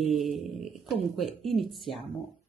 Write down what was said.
E comunque iniziamo.